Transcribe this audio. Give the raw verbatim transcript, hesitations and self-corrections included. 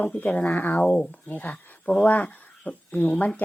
ต้องพิจารณาเอานี่ค่ะ เพราะว่า หนูมั่นใจ